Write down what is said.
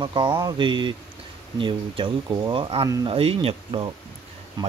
Nó có ghi nhiều chữ của Anh, Ý, Nhật, đồ Mỹ.